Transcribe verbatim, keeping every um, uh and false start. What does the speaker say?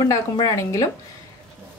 ഉണ്ടാക്കുമ്പോഴാണെങ്കിലും.